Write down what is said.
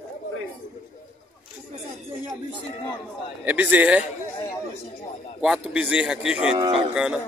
É bezerra, é? Quatro bezerras aqui, gente, bacana.